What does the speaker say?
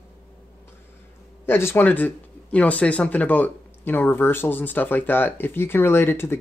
Yeah, I just wanted to, say something about, reversals and stuff like that. If you can relate it to the